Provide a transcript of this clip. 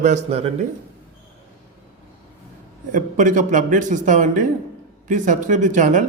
వేస్తున్నారండి. ఎప్పటికప్పుడు అప్డేట్స్ ఇస్తామండి. Please subscribe the channel.